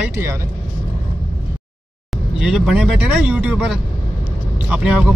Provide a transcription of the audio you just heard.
यार। ये जो बने बैठे ना यूट्यूबर, अपने आप को।